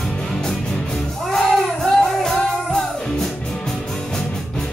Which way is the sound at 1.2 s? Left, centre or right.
Centre.